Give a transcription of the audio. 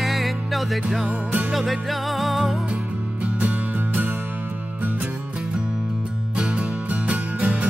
No, they don't. No, they don't.